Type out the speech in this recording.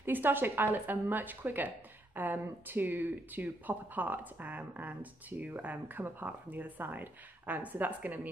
These star-shaped eyelets are much quicker to pop apart and to come apart from the other side. So that's going to mean